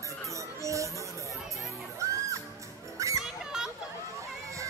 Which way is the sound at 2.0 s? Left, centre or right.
Right.